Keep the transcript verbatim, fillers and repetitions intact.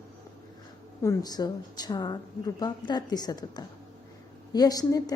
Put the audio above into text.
उंच, छान, रुबाबदार दिसत होता. यशने.